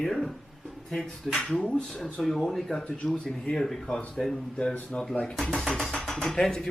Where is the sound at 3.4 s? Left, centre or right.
Centre.